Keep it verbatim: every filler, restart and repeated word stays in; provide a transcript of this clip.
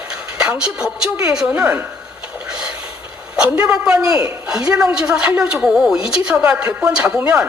당시 법조계에서는 권 대법관이 이재명 지사 살려주고 이 지사가 대권 잡으면.